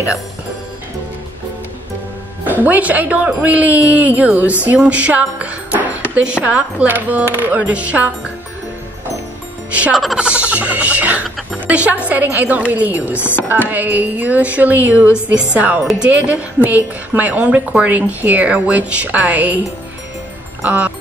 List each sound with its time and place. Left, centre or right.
2.4 s a woman's voice: right
9.7 s music: centre
10.1 s a woman's voice: centre
13.2 s speech: left
13.5 s a woman's voice: right
20.6 s a woman's voice: right